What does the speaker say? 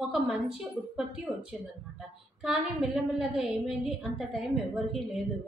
ఒక మంచి ఉత్పత్తి వచ్చేదన్నమాట. కానీ మెల్లమెల్లగా ఏమైంది, అంత టైం ఎవరికీ లేదు.